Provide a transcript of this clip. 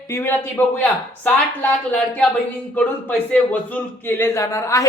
टीव्हीला ती बघूया. 60 लाख लाडक्या बहिणींकडून पैसे वसूल केले जाणार आहे.